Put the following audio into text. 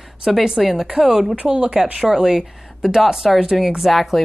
So basically in the code, which we'll look at shortly, the dot star is doing exactly